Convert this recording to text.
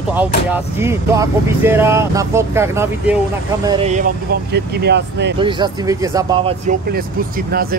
To auto jazdí, to ako vyzerá na fotkách, na videu, na kamere, je vám dúfam všetkým jasné. To, že sa s tým viete zabávať, si úplne spustiť na zem.